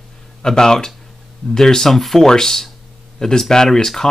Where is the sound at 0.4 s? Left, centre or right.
Centre.